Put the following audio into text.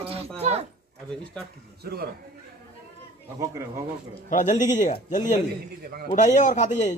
अभी स्टार्ट कीजिए, शुरू करो। थोड़ा जल्दी कीजिएगा, जल्दी जल्दी उठाइए और खाते जाइए।